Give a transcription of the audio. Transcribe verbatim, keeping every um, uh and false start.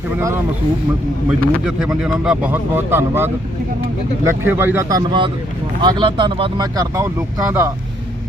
جتھے بندیاں دا، مسو- م- مزدور جتھے بندیاں دا بہت بہت دھنواد، لکھے بائی دا دھنواد۔ اگلا دھنواد میں کردا اوہ لوکاں دا۔